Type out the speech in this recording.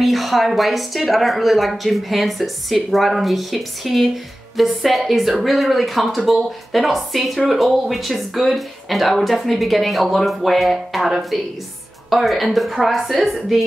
High-waisted. I don't really like gym pants that sit right on your hips here. The set is really, really comfortable. They're not see-through at all, which is good, and I will definitely be getting a lot of wear out of these. Oh, and the prices. The